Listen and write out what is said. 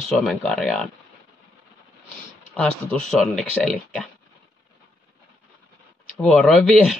Suomen karjaan astutussonniksi, eli vuoroin.